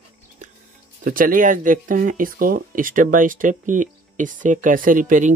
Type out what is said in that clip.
तो चलिए आज देखते हैं इसको step by step कि इससे कैसे रिपेयरिंग।